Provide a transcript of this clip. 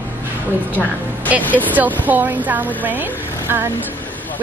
With jam. It is still pouring down with rain and